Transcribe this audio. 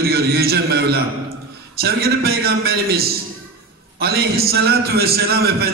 Yüce Mevla. Sevgili Peygamberimiz aleyhissalatu vesselam Efendimiz.